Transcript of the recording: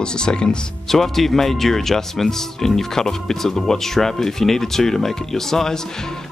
Seconds. So after you've made your adjustments and you've cut off bits of the watch strap if you needed to make it your size,